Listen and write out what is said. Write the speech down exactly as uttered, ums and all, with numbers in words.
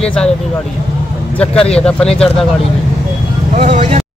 आ जाती गाड़ी, चक्कर ये था, फर्नीचर था गाड़ी में।